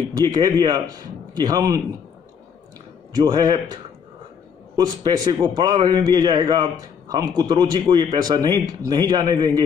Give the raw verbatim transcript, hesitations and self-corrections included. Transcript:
ये कह दिया कि हम जो है उस पैसे को पड़ा रहने दिया जाएगा, हम कुतरोची को ये पैसा नहीं नहीं जाने देंगे।